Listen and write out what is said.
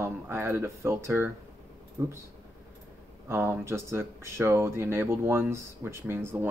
I added a filter, oops, just to show the enabled ones, which means the